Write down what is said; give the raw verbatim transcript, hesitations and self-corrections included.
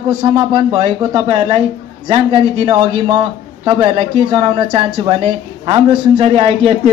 को समापन भएको तपाईहरुलाई जानकारी दिन अघि म तपाईहरुलाई के जनाउन चाहन्छु भने हाम्रो सुनसरी आइटिएफ।